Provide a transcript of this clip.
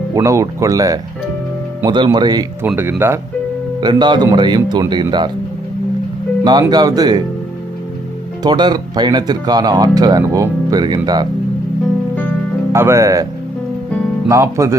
உணவு உட்கொள்ள முதல் முறை தூண்டுகின்றார், இரண்டாவது முறையும் தூண்டுகின்றார். நான்காவது தொடர் பயணத்திற்கான ஆற்றல் அனுபவம் பெறுகின்றார். அவர் 40.